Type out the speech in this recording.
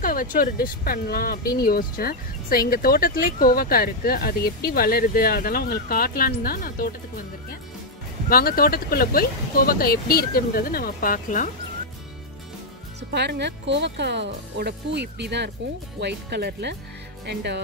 வச்சு ஒரு டிஷ் பண்ணலாம் அப்படின்னு யோசித்தேன். ஸோ எங்கள் தோட்டத்திலே கோவக்காய் இருக்குது, அது எப்படி வளருது அதெல்லாம் உங்களுக்கு காட்டலான்னு தான் நான் தோட்டத்துக்கு வந்திருக்கேன். வாங்க தோட்டத்துக்குள்ளே போய் கோவக்காய் எப்படி இருக்குன்றதை நம்ம பார்க்கலாம். ஸோ பாருங்கள், கோவக்காயோட பூ இப்படி தான் இருக்கும், ஒயிட் கலரில். அண்ட்